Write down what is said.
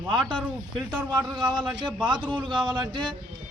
Water, filter water కావాలంటే, బాత్రూములు కావాలంటే.